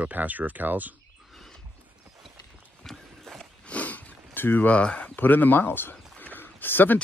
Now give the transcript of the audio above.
A pasture of cows to put in the miles.